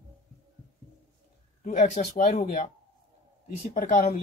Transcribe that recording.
2x square हो गया। इसी प्रकार हम।